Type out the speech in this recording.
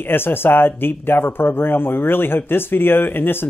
SSI Deep Diver Program. We really hope this video and this